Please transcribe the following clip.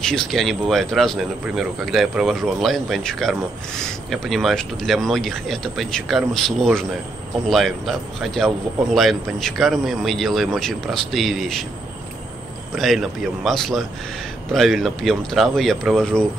Чистки, они бывают разные. Например, когда я провожу онлайн панчакарму, я понимаю, что для многих эта панчакарма сложная онлайн, да? Хотя в онлайн панчакарме мы делаем очень простые вещи. Правильно пьем масло, правильно пьем травы. Я провожу